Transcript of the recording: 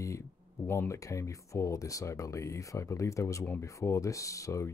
one that came before this, I believe. I believe there was one before this, so